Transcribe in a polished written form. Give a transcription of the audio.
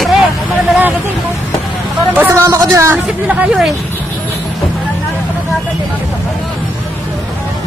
Pre, maganda kasi. O, sumama ko dun ha. Isip nila kayo eh.